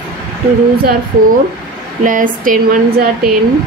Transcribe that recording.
2 2s are 4 plus 10 ones are 10.